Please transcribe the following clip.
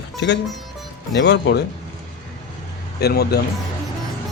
ঠিক আছে? নেবার পরে এর মধ্যে আমি